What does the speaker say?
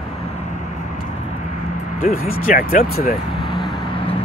Dude, he's jacked up today.